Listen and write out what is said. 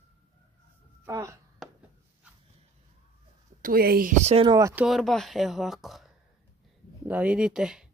A tu je i sve nova torba, evo ovako. Da vidite.